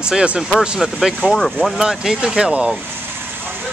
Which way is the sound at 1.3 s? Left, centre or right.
Centre.